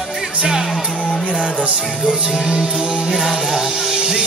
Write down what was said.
Sin tu mirada, sigo sin tu mirada.